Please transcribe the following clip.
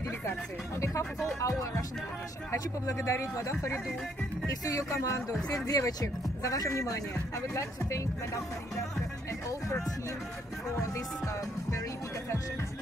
Делегации. On behalf of all our Russian delegation, Хочу поблагодарить мадам Фариду и всю ее команду, всех девочек за ваше внимание. I would like to thank Madame Farida and all her team for this very big attention.